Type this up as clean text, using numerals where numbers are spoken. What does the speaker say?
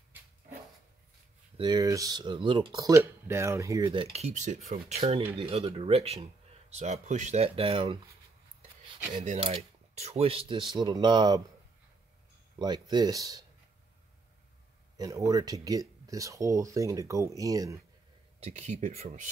There's a little clip down here that keeps it from turning the other direction. So I push that down and then I twist this little knob like this in order to get this whole thing to go in to keep it from